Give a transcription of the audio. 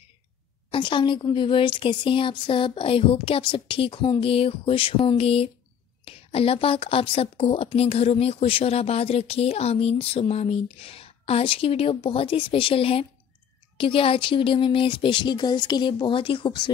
अस्सलाम वालेकुम व्यूअर्स, कैसे हैं आप सब? I hope कि आप सब ठीक होंगे, खुश होंगे। अल्लाह पाक आप सबको अपने घरों में खुश और आबाद रखे, आमीन सुम्मा आमीन। आज की वीडियो बहुत ही स्पेशल है क्योंकि आज की वीडियो में मैं स्पेशली गर्ल्स के लिए बहुत ही खूबसूरत।